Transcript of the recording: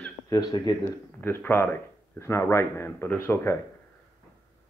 Just to get this product. It's not right, man, but it's okay.